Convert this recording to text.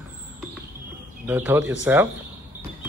The toad itself.